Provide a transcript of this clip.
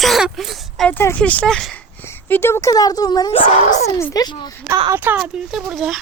Evet arkadaşlar. Video bu kadardı. Umarım sevmişsinizdir. Ata abim de burada.